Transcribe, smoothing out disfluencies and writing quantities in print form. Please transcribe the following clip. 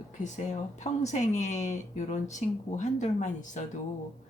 글쎄요, 평생에 이런 친구 한둘만 있어도.